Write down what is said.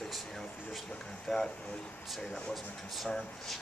You know, if you're just looking at that, well, you'd say that wasn't a concern.